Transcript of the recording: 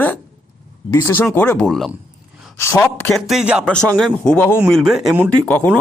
বিশ্লেষণ করে বললাম। সব ক্ষেত্রেই যে আপনার সঙ্গে হুবাহু মিলবে এমনটি কখনো।